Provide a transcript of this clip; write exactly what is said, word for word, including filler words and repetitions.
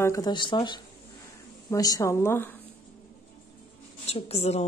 Arkadaşlar maşallah çok güzel oldu.